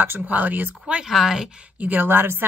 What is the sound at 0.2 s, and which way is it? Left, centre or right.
Speech, right.